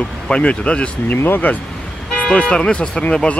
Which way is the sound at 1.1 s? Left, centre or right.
Left.